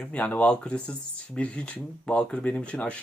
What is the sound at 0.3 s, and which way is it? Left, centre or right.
Speech, left.